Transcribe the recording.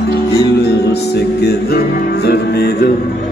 Y luego se quedó dormido.